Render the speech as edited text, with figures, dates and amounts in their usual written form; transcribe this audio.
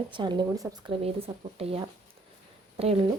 ചാനലും കൂടി സബ്സ്ക്രൈബ് ചെയ്ത് സപ്പോർട്ട് ചെയ്യുക. അത്രയേ ഉള്ളൂ.